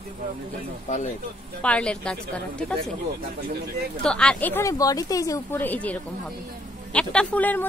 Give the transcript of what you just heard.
পার্লের কাজ করা, ঠিক আছে। তো আর এখানে বডিতে এই যে উপরে এই যে এরকম হবে, একটা ফুলের মধ্যে।